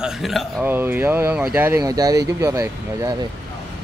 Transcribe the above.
Ôi ngồi chơi đi, ngồi chơi đi, chút cho tiền, ngồi chơi đi.